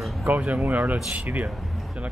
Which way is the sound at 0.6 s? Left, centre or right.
Right.